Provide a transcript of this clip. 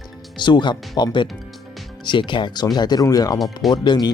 สู้ครับป้อมเพชร เสี่ยแขกสมชายเต้รุ่งเรืองเอามาโพสต์เรื่องนี้